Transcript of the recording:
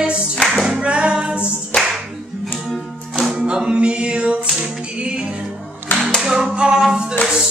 To rest, a meal to eat, come off the